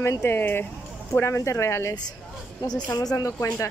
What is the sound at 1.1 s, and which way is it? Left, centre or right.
Speech, left.